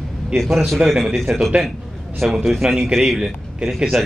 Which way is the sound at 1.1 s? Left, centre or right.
Centre.